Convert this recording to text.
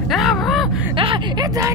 It's